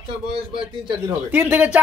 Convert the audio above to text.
বয়স ভাই 3-4 দিন হবে। 3 থেকে 4।